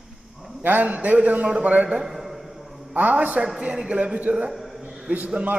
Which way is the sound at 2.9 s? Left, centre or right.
Right.